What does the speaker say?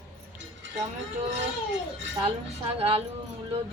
Tomato, পালং শাক, আলু, মূলো।